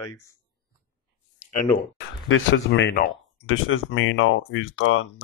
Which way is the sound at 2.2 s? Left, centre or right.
Left.